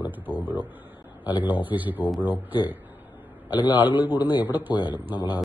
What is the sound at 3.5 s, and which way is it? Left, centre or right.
Speech, left.